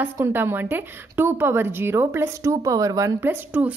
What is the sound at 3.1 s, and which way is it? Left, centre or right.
Speech, right.